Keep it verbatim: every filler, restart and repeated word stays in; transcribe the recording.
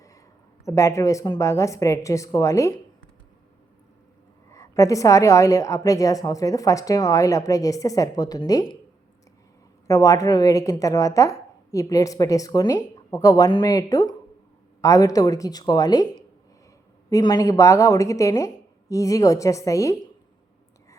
Batter వేసుకుని బాగా spread చేసుకోవాలి. ప్రతిసారి ఆయిల్ అప్లై చేయాల్సిన అవసరం లేదు. First time oil apply చేస్తే సరిపోతుంది. ఇక్కడ వాటర్ వేడెక్కిన తర్వాత ఈ ప్లేట్స్ పెట్టేసుకొని ఒక వన్ మినిట్ ఆవిరితో ఉడికించుకోవాలి. ఇవి మనకి బాగా ఉడికితేనే ఈజీగా వచ్చేస్తాయి.